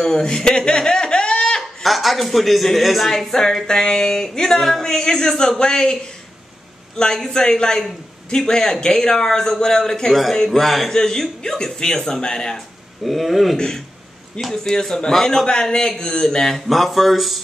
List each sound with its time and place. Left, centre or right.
0.0 s speech: centre
1.6 s speech: centre
7.0 s speech: centre
10.6 s speech: centre
10.9 s speech: centre
12.5 s speech: centre
13.6 s speech: centre
16.6 s speech: centre